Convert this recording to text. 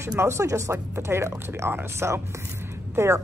Mostly just like potato, to be honest. So they are